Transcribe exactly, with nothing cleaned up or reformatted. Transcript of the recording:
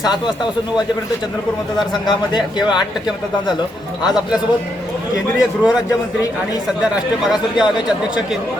सात वाजतापासून नऊ वाजेपर्यंत चंद्रपूर मतदारसंघामध्ये केवळ आठ टक्के मतदान झालं. आज आपल्यासोबत केंद्रीय गृहराज्यमंत्री आणि सध्या राष्ट्रीय मागासवर्गीय आयोगाचे अध्यक्ष के.